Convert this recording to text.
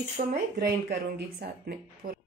इसको मैं ग्राइंड करूंगी साथ में।